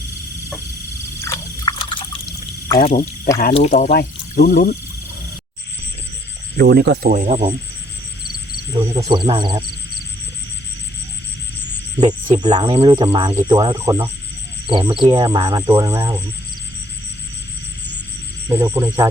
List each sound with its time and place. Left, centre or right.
1.2 s water: centre
2.7 s speech: left
3.8 s speech: left
6.6 s speech: right
8.7 s speech: centre
11.9 s speech: centre
18.4 s speech: centre